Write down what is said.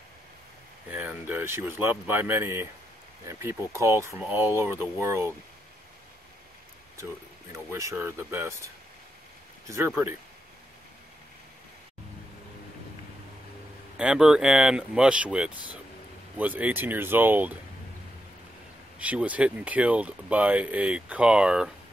And she was loved by many, and people called from all over the world to, you know, wish her the best. She's very pretty. Amber Ann Muschweitz was 18 years old. She was hit and killed by a car.